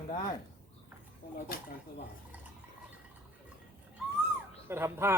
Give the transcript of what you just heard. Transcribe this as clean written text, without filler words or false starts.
ได้ เพราะเราต้องการสว่าง ก็ทำท่า